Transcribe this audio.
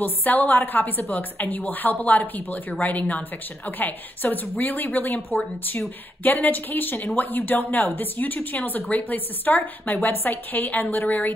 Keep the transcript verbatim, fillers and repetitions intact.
Will sell a lot of copies of books and you will help a lot of people if you're writing nonfiction. Okay, so it's really, really important to get an education in what you don't know. This YouTube channel is a great place to start. My website, K N literary.